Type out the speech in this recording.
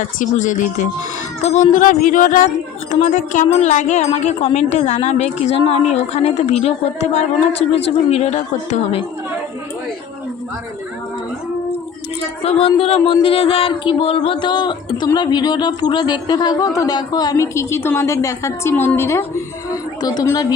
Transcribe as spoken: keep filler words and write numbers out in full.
যাচ্ছি পুজো দিতে। তো বন্ধুরা, ভিডিওটা তোমাদের কেমন লাগে আমাকে কমেন্টে জানাবে, কি জন্য আমি ওখানে তো ভিডিও করতে পারবো না, চুপে চুপে ভিডিওটা করতে হবে। তো বন্ধুরা, মন্দিরে যায় আর কি বলবো, তো তোমরা ভিডিওটা পুরো দেখতে থাকো। তো দেখো আমি কি কি তোমাদের দেখাচ্ছি মন্দিরে, তো তোমরা।